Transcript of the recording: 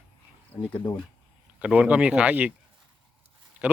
อันนี้กระโดน กระโดนก็มีขายอีก